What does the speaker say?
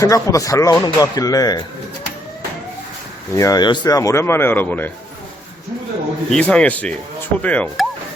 생각보다 잘 나오는 것 같길래. 이야, 열쇠함 오랜만에 열어보네. 이상해씨 초대형.